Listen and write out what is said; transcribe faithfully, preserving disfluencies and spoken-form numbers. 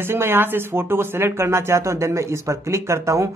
जैसे मैं यहाँ से इस फोटो को सेलेक्ट करना चाहता हूँ, then मैं इस पर क्लिक करता हूँ।